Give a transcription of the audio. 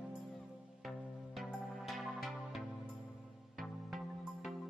(no speech)